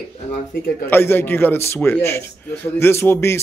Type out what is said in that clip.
And I think I got it. I think you got it switched. Yes. So this will be.